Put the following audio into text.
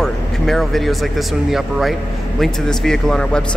Camaro videos like this one in the upper right. Link to this vehicle on our website.